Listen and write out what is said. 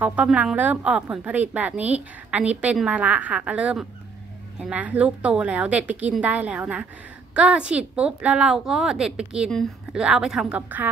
เขากำลังเริ่มออกผลผลิตแบบนี้ อันนี้เป็นมะระค่ะก็เริ่ม เห็นไหมลูกโตแล้วเด็ดไปกินได้แล้วนะ ก็ฉีดปุ๊บแล้วเราก็เด็ดไปกินหรือเอาไปทำกับข้าว